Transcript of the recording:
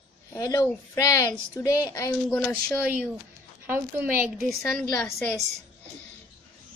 Hello friends, today I am gonna show you how to make these sunglasses.